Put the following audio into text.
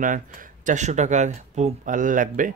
আপনার 400 টাকা লাগবে।